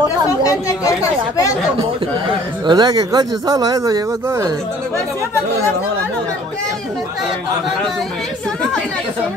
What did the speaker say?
Son gente que respeto. O sea que coche solo eso llegó todo. Pues sí, porque yo lo marqué y me estaba tomando ahí. Yo no soy la.